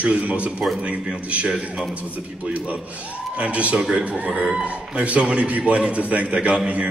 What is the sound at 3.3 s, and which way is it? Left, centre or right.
A man's voice, right.